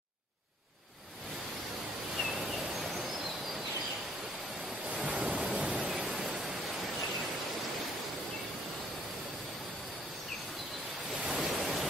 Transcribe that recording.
(no speech)